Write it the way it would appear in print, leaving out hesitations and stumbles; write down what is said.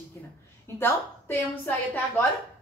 Então, temos aí até agora